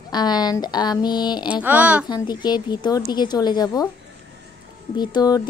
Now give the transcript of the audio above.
And আমি এখন এখান থেকে ভিতর দিকে চলে যাব। ভিতর।